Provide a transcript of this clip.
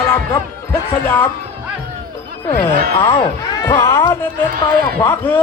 ลับครับเพชรสยาม เอาขวาเน้นๆไปเอาขวาคืน